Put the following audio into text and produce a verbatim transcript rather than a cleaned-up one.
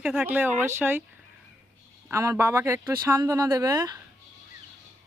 থাকলে অবশ্যই আমার বাবাকে একটু সান্ত্বনা দেবে।